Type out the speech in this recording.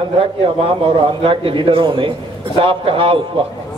आंध्रा के अवाम और आंध्रा के लीडरों ने साफ कहा उस वक्त।